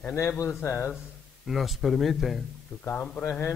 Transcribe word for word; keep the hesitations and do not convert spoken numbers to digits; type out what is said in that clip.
Enables us Nos permite to comprehend.